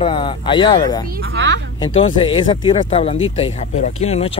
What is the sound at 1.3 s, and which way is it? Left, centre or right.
Speech, right.